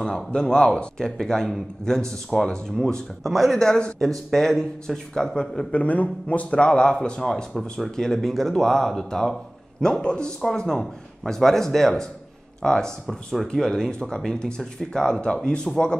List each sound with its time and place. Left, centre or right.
0.0 s a man's voice: centre
2.8 s speech: centre
3.6 s a man's voice: centre
5.7 s a man's voice: left
7.2 s a man's voice: centre